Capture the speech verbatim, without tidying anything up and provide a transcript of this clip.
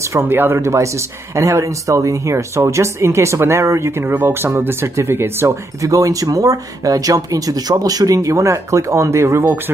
From the other devices and have it installed in here. So just in case of an error, you can revoke some of the certificates. So if you go into more, uh, jump into the troubleshooting, you wanna click on the revoke.